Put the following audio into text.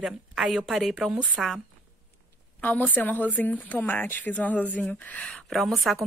Aí eu parei pra almoçar. Almocei um arrozinho com tomate, fiz um arrozinho pra almoçar com